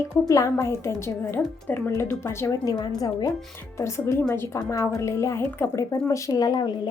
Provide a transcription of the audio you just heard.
खूप लांब आहेत त्यांचे घरं, तर म्हणलं दुपारच्या वेळेत निवांत जाऊया. तर सगळी माझी कामं आवरलेली आहेत, कपडे पण मशीनला लावलेले.